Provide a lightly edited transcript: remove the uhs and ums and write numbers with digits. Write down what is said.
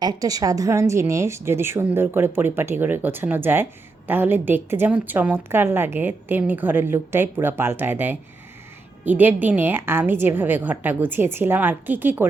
একটা সাধারণ জিনিস যদি সুন্দর করে পরিপাটি করে গোছানো যায়, তাহলে দেখতে যেমন চমৎকার লাগে, তেমনি ঘরের লুকটাই পুরো পাল্টায় দেয়। ঈদের দিনে আমি যেভাবে ঘরটা গুছিয়েছিলাম আর কি কি।